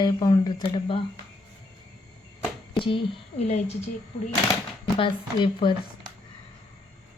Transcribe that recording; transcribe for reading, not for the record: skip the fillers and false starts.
पावडरचा डब्बा, इलायचीची एक पुडी, 5 वेफर्स.